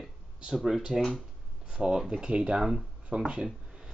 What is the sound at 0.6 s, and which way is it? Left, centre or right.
Speech, centre.